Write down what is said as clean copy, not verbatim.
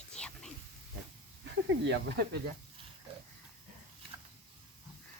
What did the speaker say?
ຢຽບ เหยียบเป็นยัง